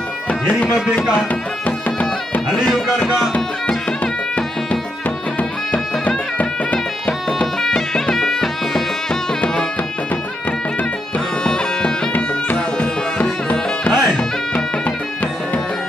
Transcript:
Yeri Mabeka, Aliyu Karka. Hai.